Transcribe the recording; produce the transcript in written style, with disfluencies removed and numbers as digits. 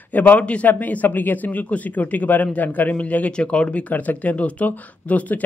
About this app में इस application की कुछ सिक्योरिटी के बारे में जानकारी मिल जाएगी, चेकआउट भी कर सकते हैं दोस्तों।